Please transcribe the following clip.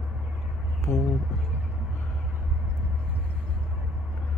Puu.